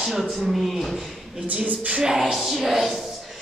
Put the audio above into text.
To me. It is precious.